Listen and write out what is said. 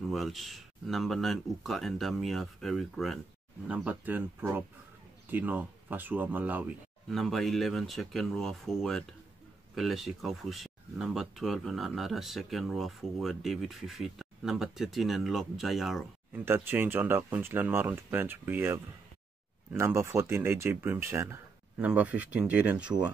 Welch. Number 9 Uka and dummy half Eric Grant. Number 10 prop Tino Fa'asuamaleaui. Number 11 second row forward Felesi Kaufusi. Number 12 and another second row forward David Fifita. Number 13 and lock Jai Arrow. Interchange on the Queensland Maroons bench we have number 14 AJ Brimson, number 15 Jaydn Su'A.